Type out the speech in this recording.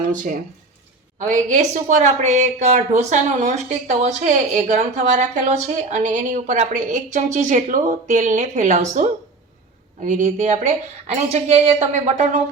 છે. હવે ગેસ ઉપર આપણે એક ઢોસાનો નોનસ્ટિક તવો છે એ ગરમ થવા રાખેલો છે અને એની ઉપર આપણે એક ચમચી જેટલું તેલને ફેલાવશું. આવી રીતે આપણે આની જગ્યાએ તમે બટરનો